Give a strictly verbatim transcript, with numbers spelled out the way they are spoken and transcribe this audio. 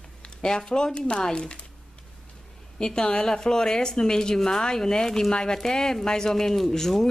É a flor de maio. Então, ela floresce no mês de maio, né? De maio até mais ou menos julho.